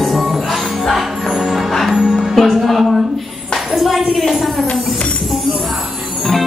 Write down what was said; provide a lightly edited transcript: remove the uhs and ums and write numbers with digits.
Here's another one. Would you like to give me a song?